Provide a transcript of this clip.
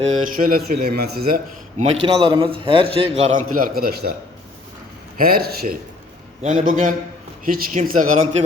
Şöyle söyleyeyim ben size. Makinalarımız her şey garantili arkadaşlar. Her şey. Yani bugün hiç kimse garanti